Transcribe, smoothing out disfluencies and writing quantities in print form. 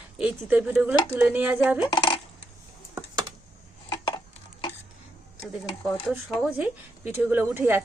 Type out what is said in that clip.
এই চিতই পিঠেগুলো তুলে নেওয়া যাবে। তো দেখুন কত সহজেই পিঠেগুলো উঠে যাচ্ছে।